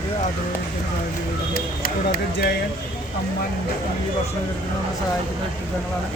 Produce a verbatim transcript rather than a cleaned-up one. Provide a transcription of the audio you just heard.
ആദരവ് സാധിക്കുന്നു. കൂടാതെ ജയൻ, അമ്മാൻ ഈ ഭക്ഷണ വിതരണത്തിന് നമ്മളെ സഹായിക്കുന്ന വ്യക്തിത്വങ്ങളാണ്.